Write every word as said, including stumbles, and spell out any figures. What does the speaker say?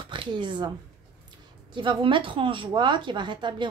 Prise qui va vous mettre en joie, qui va rétablir.